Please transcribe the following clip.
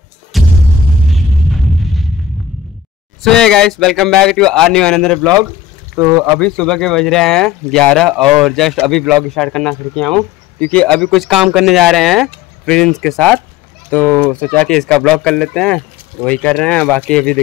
So hey guys, welcome back to our new another blog. तो अभी सुबह के बज रहे हैं 11 और जस्ट अभी ब्लॉग स्टार्ट करना शुरू किया हूँ क्योंकि अभी कुछ काम करने जा रहे हैं फ्रेंड्स के साथ, तो सोचा कि इसका ब्लॉग कर लेते हैं, वही कर रहे हैं। बाकी अभी।